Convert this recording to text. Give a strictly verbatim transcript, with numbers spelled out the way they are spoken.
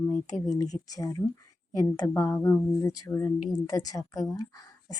అయితే వెలిగించారు. ఎంత బాగా ఉందో చూడండి, ఎంత చక్కగా.